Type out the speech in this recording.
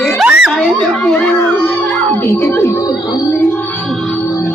কোথায় এসে পড়ল, বেঁচে ফিরতে পারলে।